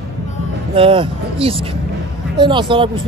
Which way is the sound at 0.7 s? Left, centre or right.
Centre.